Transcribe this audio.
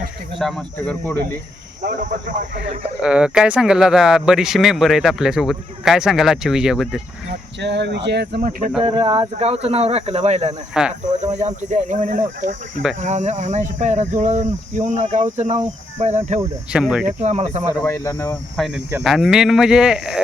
श्याम अष्टकर, कोडोली. काय सांगाल दादा, बरीचशी मेंबर आहेत आपल्यासोबत, काय सांगाल आजच्या विजयाबद्दल? आजच्या विजयाचं म्हटलं तर आज गावचं नाव राखलं बैलानं. महत्वाचं म्हणजे आमच्या ध्यानी म्हणे नव्हतं. अनायशी पायरा जुळून येऊन गावचं नाव बैलानं ठेवलं. 100%. याचं आम्हाला समाधान. बैलानं फायनल केला. आणि मेन म्हणजे.